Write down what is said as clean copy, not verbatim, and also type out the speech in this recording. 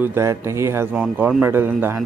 That he has won gold medal in the